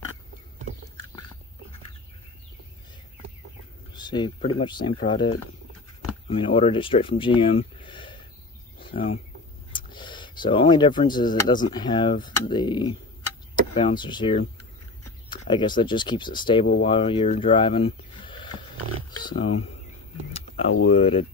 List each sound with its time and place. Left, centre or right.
3.9 s speech: centre
9.7 s a sound: centre
11.4 s speech: centre
20.9 s speech: centre